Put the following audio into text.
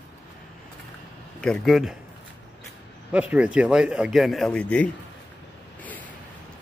Got a good left rear tail light, again LED.